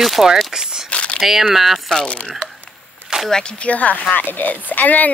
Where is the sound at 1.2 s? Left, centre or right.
Centre.